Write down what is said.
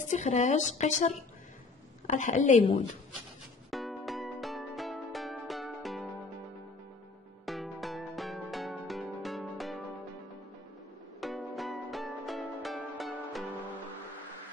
استخراج قشر الليمون.